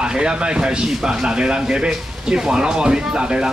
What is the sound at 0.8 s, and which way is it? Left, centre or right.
Speech, centre.